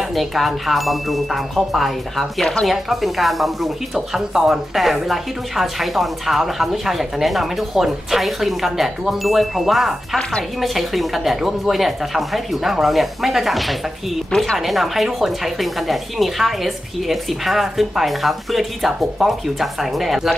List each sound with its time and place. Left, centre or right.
0.1 s speech: centre
14.6 s speech: centre